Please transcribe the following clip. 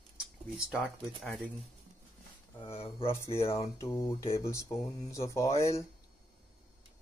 We start with adding roughly around 2 tablespoons of oil.